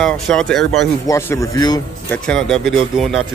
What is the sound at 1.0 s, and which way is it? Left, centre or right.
Speech, centre.